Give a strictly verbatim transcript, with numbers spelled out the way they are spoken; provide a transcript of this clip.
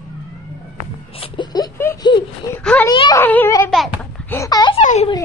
और ये है मेरे।